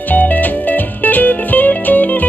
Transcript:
(no speech)